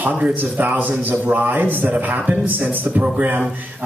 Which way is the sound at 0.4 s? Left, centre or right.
Right.